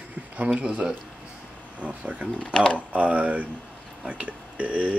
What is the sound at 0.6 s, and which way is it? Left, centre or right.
Speech, right.